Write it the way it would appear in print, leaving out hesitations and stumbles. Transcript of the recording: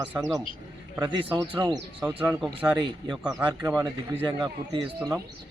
సంఘం ప్రతి సంవత్సరానికి ఒకసారి ఈ యొక్క కార్యక్రమాన్ని దిగ్విజయంగా పూర్తి చేస్తున్నాం.